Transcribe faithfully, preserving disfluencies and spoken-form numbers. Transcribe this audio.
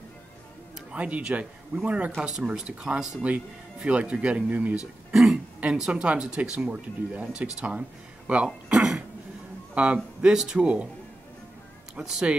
My D J, we wanted our customers to constantly feel like they're getting new music. And sometimes it takes some work to do that. It takes time. Well, um, this tool, let's say